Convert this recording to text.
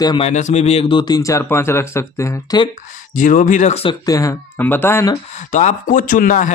हैं, माइनस में भी 1 2 3 4 5 रख सकते हैं, ठीक, 0 भी रख सकते हैं, हम बताए ना। तो आपको चुनना है।